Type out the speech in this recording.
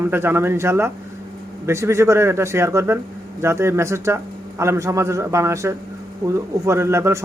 জানাবেন ইনশাল্লাহ। বেশি বেশি করে এটা শেয়ার করবেন, যাতে মেসেজটা আলেম সমাজের বাংলাদেশের উপরের লেভেল।